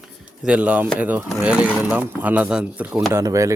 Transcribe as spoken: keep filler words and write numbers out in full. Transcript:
இதெல்லாம் ஏதோ வேலைகள் எல்லாம் அன்னதானத்திற்கு உண்டான வேலை.